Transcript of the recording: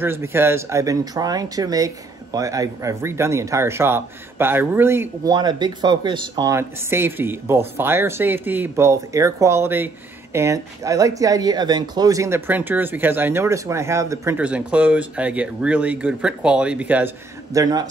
Because I've been trying to make, well, I've redone the entire shop, but I really want a big focus on safety, both fire safety, both air quality. And I like the idea of enclosing the printers because I notice when I have the printers enclosed, I get really good print quality because they're not